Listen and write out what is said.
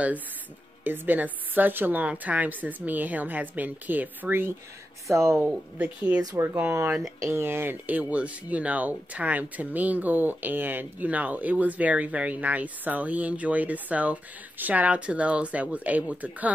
It's been such a long time since me and him has been kid free. So the kids were gone and it was, you know, time to mingle, and, you know, it was very, very nice. So he enjoyed himself. Shout out to those that was able to come.